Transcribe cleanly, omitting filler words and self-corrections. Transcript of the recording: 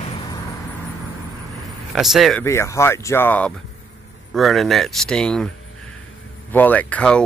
I say it would be a hot job running that steam with all that coal.